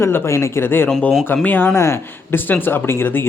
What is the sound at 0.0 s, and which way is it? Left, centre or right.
Speech, left.